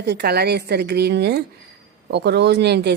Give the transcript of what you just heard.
Colour వేస్తారు green. ఒకరోజు నేను.